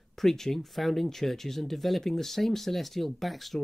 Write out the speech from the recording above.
Preaching, founding churches, and developing the same celestial backstory.